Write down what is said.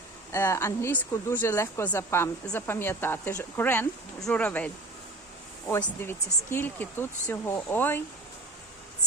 Англійську дуже легко запам'ятати. Wren – журавель. Ось дивіться, скільки тут всього. Ой.